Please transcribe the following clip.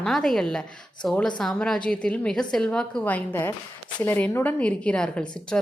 அனாதை அல்ல. சோழ சாம்ராஜ்யத்தில் மிக செல்வாக்கு வாய்ந்த சிலர் என்னுடன் இருக்கிறார்கள்.